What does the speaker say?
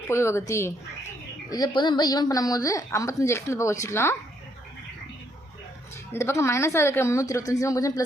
பொது வகுத்தி. இதை இப்போ நம்ம ஈவன் பண்ணும்போது 55 எக்ஸ் இந்த பக்கம் வச்சுக்கலாம். இந்த பக்கம் மைனஸாக இருக்கிற 325 கொஞ்சம் ப்ளஸ்.